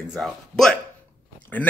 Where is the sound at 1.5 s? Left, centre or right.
Left.